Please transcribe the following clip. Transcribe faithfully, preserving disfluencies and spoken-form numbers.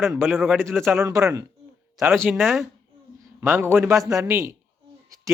Bolero गाडी तुला चालवून परण चालवशील ना? मांग कोणी बसणार नाही.